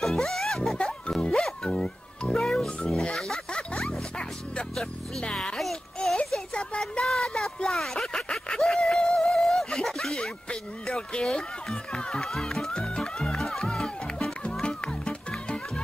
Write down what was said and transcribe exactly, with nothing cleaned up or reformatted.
Look! Rosie, that's not a flag. It is. It's a banana flag. You big nugget.